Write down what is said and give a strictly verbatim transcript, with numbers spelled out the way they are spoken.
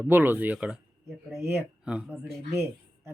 બોલો જોઈએ એકડા. એકડે એક, હા. બગડે બે.